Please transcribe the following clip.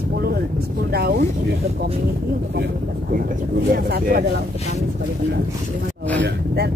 10 daun untuk the community, untuk komunitas. Komunitas Yang satu adalah untuk kami sebagai pendamping. Bahwa dan